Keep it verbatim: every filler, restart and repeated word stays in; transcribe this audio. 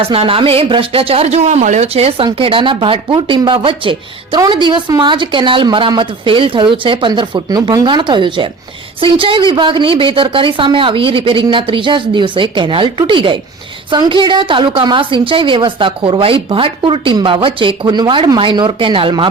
વિકાસના નામે ભ્રષ્ટાચાર જોવા મળ્યો છે. સંખેડાના ભાટપુર ટીંબા વચ્ચે ત્રણ દિવસમાં જ કેનાલ મરામત ફેલ થયું છે. પંદર ફૂટનું ભંગાણ થયું છે. સિંચાઈ વિભાગની બેદરકારી સામે આવી. રિપેરિંગના ત્રીજા જ દિવસે કેનાલ તૂટી ગઈ. સંખેડા તાલુકામાં સિંચાઈ વ્યવસ્થા ખોરવાઈ. ભાટપુર ટીંબા વચ્ચે ખુનવાડ માઇનોર કેનાલમાં.